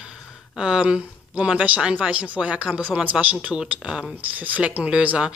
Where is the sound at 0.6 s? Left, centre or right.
Centre.